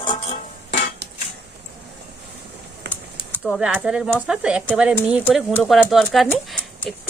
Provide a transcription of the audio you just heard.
তবে আচারের মশলা তো একেবারে মিহি করে গুঁড়ো করার দরকার নেই, একটু।